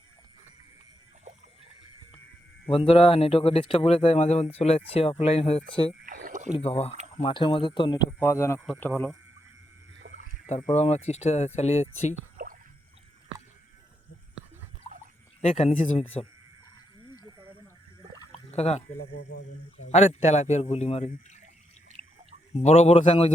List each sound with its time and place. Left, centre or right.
2.7 s speech: centre
6.1 s rowboat: right
6.5 s speech: centre
10.0 s a sound: right
10.4 s speech: left
12.4 s a sound: right
15.4 s speech: left
18.2 s a sound: left
19.8 s speech: left
22.5 s speech: left